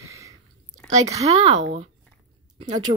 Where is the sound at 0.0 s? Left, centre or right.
Centre.